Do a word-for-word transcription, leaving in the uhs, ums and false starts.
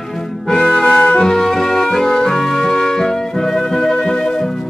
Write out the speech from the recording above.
(no speech)